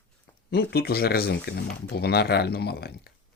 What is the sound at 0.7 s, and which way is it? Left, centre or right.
Speech, left.